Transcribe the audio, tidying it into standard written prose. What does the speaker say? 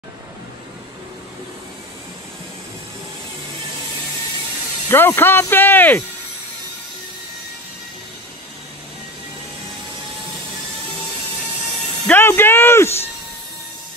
Go Compty! Go Goose!